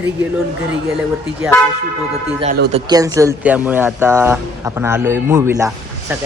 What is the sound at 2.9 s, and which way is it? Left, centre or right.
Speech, centre.